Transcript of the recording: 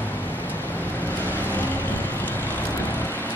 (no speech)